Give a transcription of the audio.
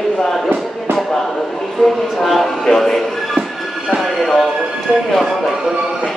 は両面のほか、乗り制限が必要です。車内での制限は販売しておりません。